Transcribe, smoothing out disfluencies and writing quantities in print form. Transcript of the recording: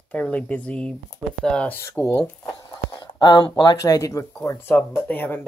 fairly busy with school. Well, actually, I did record some, but they haven't